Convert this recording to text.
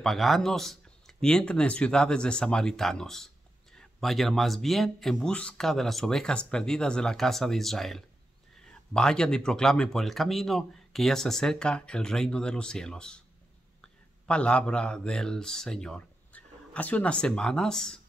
Paganos, ni entren en ciudades de samaritanos. Vayan más bien en busca de las ovejas perdidas de la casa de Israel. Vayan y proclamen por el camino que ya se acerca el reino de los cielos. Palabra del Señor. Hace unas semanas,